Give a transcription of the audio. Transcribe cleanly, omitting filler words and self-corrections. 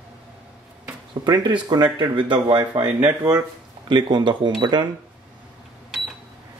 So printer is connected with the Wi-Fi network. Click on the home button.